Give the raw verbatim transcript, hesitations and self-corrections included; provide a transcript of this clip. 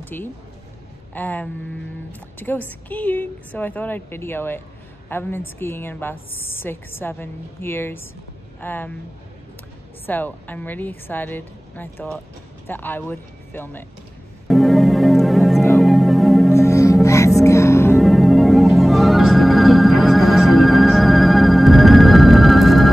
Um, to go skiing, so I thought I'd video it. I haven't been skiing in about six, seven years. Um, so I'm really excited and I thought that I would film it. Let's go. Let's go. Distribuye hasta las salidas.